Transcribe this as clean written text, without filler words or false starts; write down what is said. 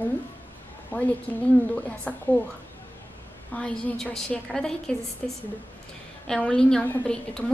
Olha que lindo essa cor. Ai, gente, eu achei a cara da riqueza esse tecido. É um linhão, comprei. Eu tô